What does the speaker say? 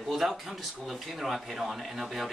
Well, they'll come to school, they'll turn their iPad on and they'll be able to